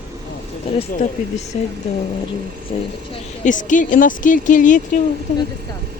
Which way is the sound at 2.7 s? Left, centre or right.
Left.